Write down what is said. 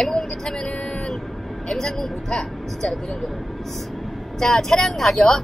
M50D 타면은 M30 못 타. 진짜로 그 정도로. 자, 차량 가격.